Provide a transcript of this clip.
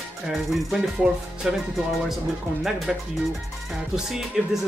And within 24, 72 hours, I will connect back to you to see if this